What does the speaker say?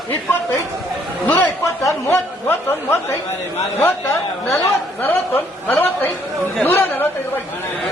25, 126, 30, 31, 35, 36, 40, 41, 45, 145 ರೂಪಾಯಿ.